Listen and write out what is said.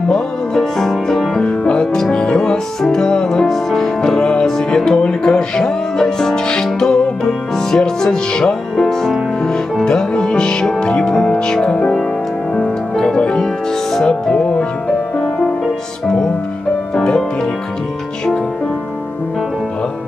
Малость от нее осталась, разве только жалость, чтобы сердце сжалось, да еще привычка говорить с собою, спор да перекличка.